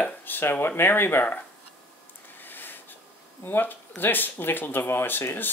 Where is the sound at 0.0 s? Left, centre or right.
Left.